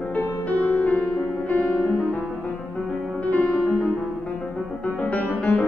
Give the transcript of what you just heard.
(no speech)